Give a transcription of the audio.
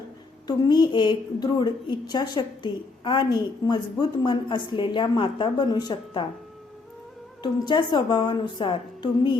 तुम्ही एक दृढ इच्छाशक्ती आणि मजबूत मन असलेल्या माता बनू शकता. तुमच्या स्वभावानुसार तुम्ही.